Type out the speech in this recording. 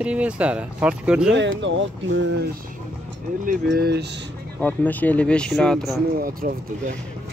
Veslari tortib ko'rdingizmi? Endi 60, 55, 60, 55 kilo atrof. Shuni atrofida.